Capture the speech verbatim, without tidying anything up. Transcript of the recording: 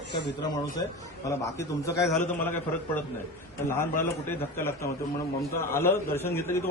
भित्रा माणूस आहे. मला बाकी तुमचं काय झालं तर मला काही फरक पडत नाही, पण लहान बाळाला कुठेही धक्का लागता. म्हणून ममता आलं, दर्शन घेतलं की तो.